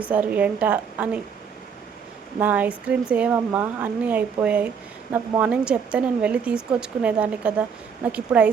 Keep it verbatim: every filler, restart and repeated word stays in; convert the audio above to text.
చూశారు ఏంటా అని. నా ఐస్ క్రీమ్స్ ఏవమ్మా, అన్నీ అయిపోయాయి. నాకు మార్నింగ్ చెప్తే నేను వెళ్ళి తీసుకొచ్చుకునేదాన్ని కదా. నాకు ఇప్పుడు ఐస్.